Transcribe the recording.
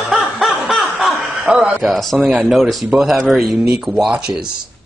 All right. Something I noticed, you both have very unique watches.